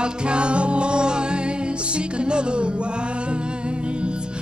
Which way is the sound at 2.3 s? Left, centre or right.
Right.